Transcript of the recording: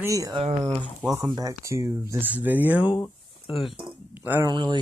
Hey, welcome back to this video. I don't really